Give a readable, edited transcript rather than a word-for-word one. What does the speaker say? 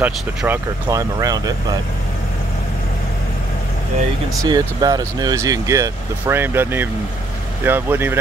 Touch the truck or climb around it, but yeah, you can see it's about as new as you can get. The frame doesn't even, you know, it wouldn't even